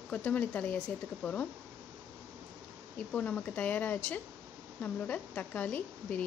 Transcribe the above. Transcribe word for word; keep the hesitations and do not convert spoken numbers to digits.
கொத்தமல்லி தலையை சேர்த்துக்க போகிறோம். இப்போது நமக்கு தயாராகிடுச்சு நம்மளோட தக்காளி பிரியாணி.